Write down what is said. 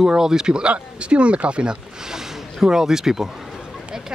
Who are all these people? Ah, stealing the coffee now. Who are all these people?